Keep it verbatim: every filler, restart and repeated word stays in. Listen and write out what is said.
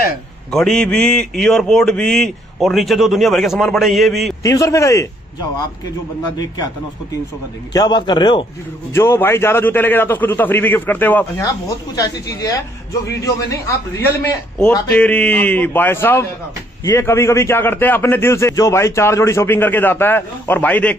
घड़ी भी, ईयरपोर्ट भी, और नीचे जो दुनिया भर के सामान पड़े ये भी तीन सौ रुपए का ये। जाओ, आपके जो बंदा देख के आता ना उसको तीन सौ का देंगे। क्या बात कर रहे हो? जो भाई ज्यादा जूते लेके जाता है उसको जूता फ्री भी गिफ्ट करते हो आप। यहाँ बहुत कुछ ऐसी चीजें हैं जो वीडियो में नहीं, आप रियल में। ओ तेरी भाई साहब, ये कभी कभी क्या करते हैं अपने दिल से, जो भाई चार जोड़ी शॉपिंग करके जाता है और भाई देख।